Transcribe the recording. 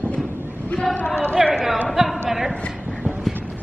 Oh, there we go. That's better.